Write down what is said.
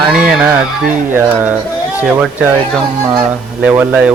पाणी आहे ना अगदी शेवटच्या एकदम लेवलला.